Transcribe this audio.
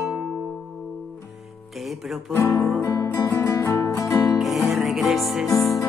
Te propongo que regreses.